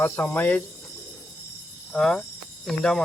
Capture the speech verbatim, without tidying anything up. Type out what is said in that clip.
આ સમયે જ આ ઈંડામાં.